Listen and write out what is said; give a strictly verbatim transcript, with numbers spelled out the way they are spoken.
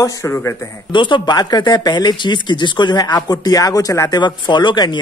शुरू करते हैं। दोस्तों बात करते हैं पहले चीज की जिसको जो है आपको टियागो चलाते वक्त फॉलो करनी है।